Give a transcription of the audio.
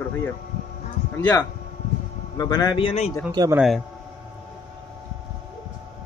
सही है, समझा? लोग बनाया भी है नहीं, देखो क्या बनाया है।